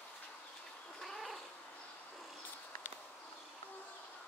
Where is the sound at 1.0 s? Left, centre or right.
Centre.